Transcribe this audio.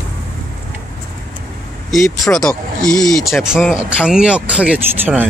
이 product, 이 제품 강력하게 추천합니다.